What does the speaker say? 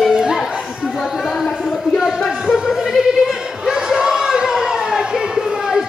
Max, toujours avec la balle, Max à droite, Max, grosse passe, bien sûr, oh là là là, quel dommage.